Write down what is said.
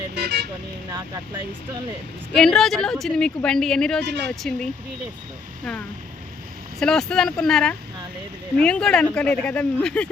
నేర్చుకొని నాకు అట్లా ఇష్టం లేదు. ఎన్ని రోజుల్లో వచ్చింది మీకు బండి? ఎన్ని రోజుల్లో వచ్చింది? 3 డేస్లో. అసలు వస్తుంది అనుకున్నారా? లేదు లేదు. మేము కూడా అనుకోలేదు కదా.